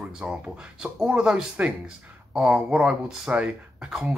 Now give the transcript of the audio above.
For example. So all of those things are what I would say a